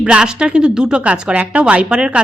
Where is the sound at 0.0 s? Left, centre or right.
Centre.